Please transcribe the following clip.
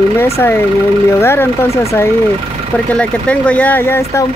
Mesa en mi hogar, entonces ahí, porque la que tengo ya está un